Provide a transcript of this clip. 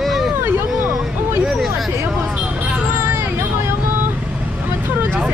여보, 어머, 이쁜 것 같아. 여보, smile, 여보, 여보. 한번 털어주세요.